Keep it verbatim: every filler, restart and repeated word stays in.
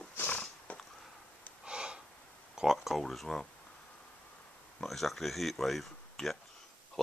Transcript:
Quite cold as well. Not exactly a heat wave yet.